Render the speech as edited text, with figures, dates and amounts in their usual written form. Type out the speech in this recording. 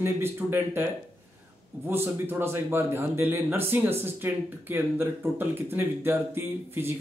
भी स्टूडेंट है वो सभी थोड़ा सा एक बार ध्यान दे ले। नर्सिंग असिस्टेंट के अंदर टोटल कितने विद्यार्थी फिजिकल।